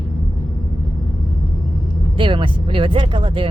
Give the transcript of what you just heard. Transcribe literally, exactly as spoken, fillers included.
Дивимось в ліве дзеркало, дивимось.